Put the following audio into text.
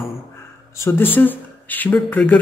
So this is Schmitt trigger.